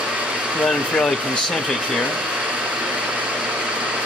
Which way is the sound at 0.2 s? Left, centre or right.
Right.